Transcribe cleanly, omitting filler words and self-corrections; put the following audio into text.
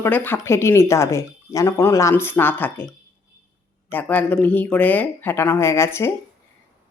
করে ফেটিয়ে নিতে হবে যেন কোনো লামস না থাকে। দেখো একদম মিহি করে ফেটানো হয়ে গেছে।